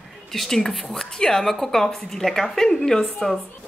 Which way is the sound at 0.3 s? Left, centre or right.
Centre.